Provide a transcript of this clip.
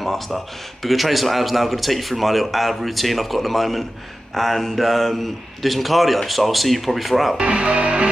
Master. We're going to train some abs now. I'm going to take you through my little ab routine I've got at the moment and do some cardio. So I'll see you probably throughout.